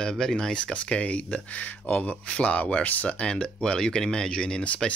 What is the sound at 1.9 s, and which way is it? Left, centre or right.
Speech, left.